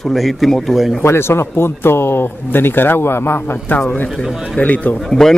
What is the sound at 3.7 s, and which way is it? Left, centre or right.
A man's voice, left.